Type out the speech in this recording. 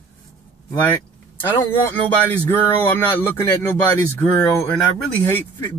Like, I don't want nobody's girl. I'm not looking at nobody's girl. And I really hate